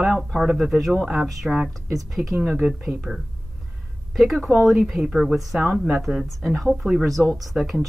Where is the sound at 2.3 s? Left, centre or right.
Centre.